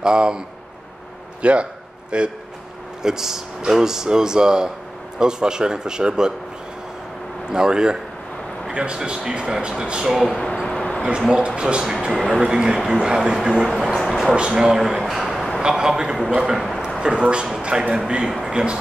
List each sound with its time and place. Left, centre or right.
0.0 s speech: centre
1.4 s a sound: right
3.0 s speech: centre
7.5 s speech: centre
10.1 s speech: centre
10.7 s a sound: centre
11.1 s speech: centre
11.8 s speech: centre
12.4 s speech: centre
13.3 s speech: centre
13.9 s a sound: centre
14.5 s speech: centre
15.6 s a man's voice: centre